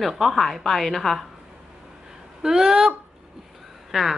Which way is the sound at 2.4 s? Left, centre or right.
Centre.